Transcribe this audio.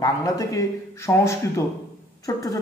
বাংলা থেকে সংস্কৃত ছোট্ট ছোট্ট।